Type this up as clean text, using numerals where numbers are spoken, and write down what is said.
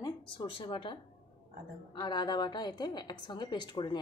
সর্ষে বাটা আর আদা বাটা এতে একসঙ্গে পেস্ট করে নেওয়া।